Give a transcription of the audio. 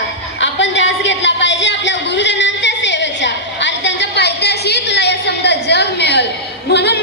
आपण ध्यास घेतला पाहिजे आपल्या गुरुजनांच्या सेवेचा आणि त्यांच्या पायथ्याशी तुला हे समजा जग मिळेल. म्हणून.